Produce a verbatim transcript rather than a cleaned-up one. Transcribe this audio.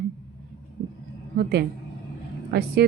होत्या. असे.